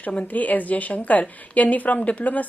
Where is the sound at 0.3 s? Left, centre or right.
Left.